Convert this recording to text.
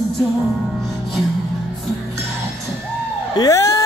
Don't you forget. Yeah!